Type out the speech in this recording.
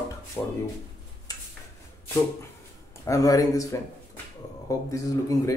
For you. So I'm wearing this frame. Hope this is looking great.